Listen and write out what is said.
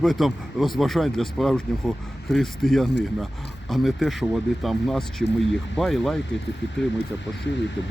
Предметом розважань для справжнього християнина, а не те, що вони там нас чи ми їх. Бай, лайкайте, підтримуйте, поширюйте.